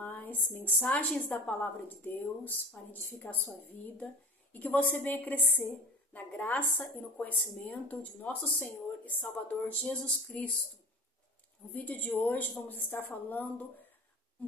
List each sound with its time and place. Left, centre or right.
0.0 s a woman's voice: left
9.8 s a sound: centre
11.7 s a woman's voice: left